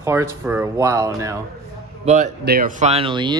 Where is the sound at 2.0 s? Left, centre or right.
Right.